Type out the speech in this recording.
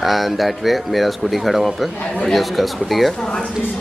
And that way मेरा scooty खड़ा वहाँ पे और ये उसका स्कूटी है।